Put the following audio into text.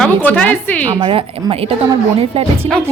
বাবু, কোথায় এসেছিস? আমরা এটা তো আমার বোনের ফ্ল্যাটে ছিলাম।